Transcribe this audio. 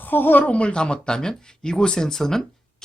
허허롬을 담았다면 이곳에서는